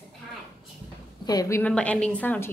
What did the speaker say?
Kite. Okay, remember ending sound.